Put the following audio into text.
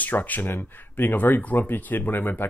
Destruction and being a very grumpy kid when I went back.